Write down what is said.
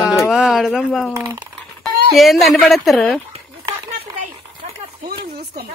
బావా ఆడదాం బావా. ఏందండి పడేస్తారు?